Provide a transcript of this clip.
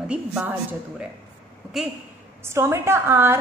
બહાર જતું રહે. Okay, stomata are.